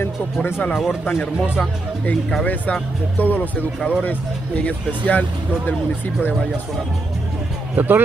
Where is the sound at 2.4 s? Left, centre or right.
Left.